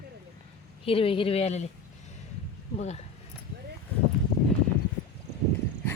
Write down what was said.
हिरवे हिरवे आलेले बघा.